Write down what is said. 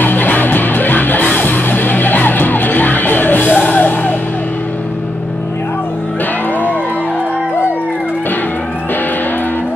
(no speech)